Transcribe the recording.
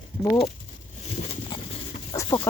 Bo spoko.